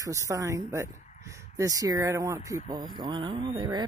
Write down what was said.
Was fine, but this year I don't want people going, oh, they wrapped.